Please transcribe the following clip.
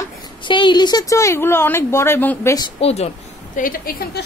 সেই ইলিশের চেয়েও এগুলো অনেক বড় এবং বেশ ওজন। তো এটা এখানকার।